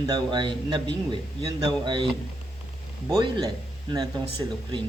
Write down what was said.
Daw ay nabingwit, yun daw ay boylet na itong si Lucring.